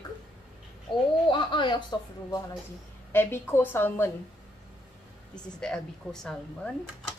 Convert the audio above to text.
Oh, ya, astagfirullahalazim. Ebiko salmon. This is the Ebiko salmon.